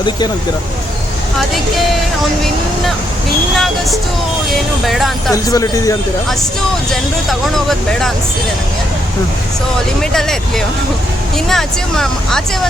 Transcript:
ಅದಕ್ಕೇನಂತೀರಾ? ಅದಕ್ಕೆ ಅವ್ನು ವಿನ್ ಆಗೋಷ್ಟು ಏನು ಬೇಡ ಅಂತ. ಎಲಿಜಿಬಿಲಿಟಿ ಇದೆಯಾ ಅಂತೀರಾ? ಅಷ್ಟು ಜನರು ತಗೊಂಡು ಹೋಗೋದು ಬೇಡ ಅನಿಸ್ತಿದೆ ನನಗೆ. ಸೊ ಲಿಮಿಟಲ್ಲೇ ಇರಲಿ ಅವನು. ಇನ್ನು ಅಚೀವ್ ಆಚೆ.